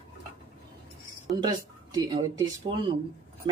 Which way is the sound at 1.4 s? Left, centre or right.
Centre.